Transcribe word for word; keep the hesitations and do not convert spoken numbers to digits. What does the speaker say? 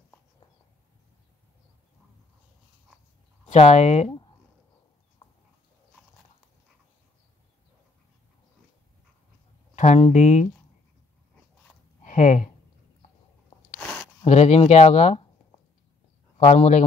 चाय ठंडी है। अंग्रेजी में क्या होगा? फार्मूले।